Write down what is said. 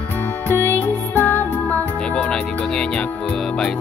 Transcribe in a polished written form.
Đấy, bộ này thì vừa nghe nhạc vừa bày.